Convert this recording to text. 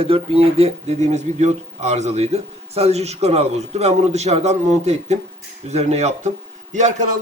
4007 dediğimiz bir diyot arızalıydı. Sadece şu kanal bozuktu. Ben bunu dışarıdan monte ettim. Üzerine yaptım. Diğer kanal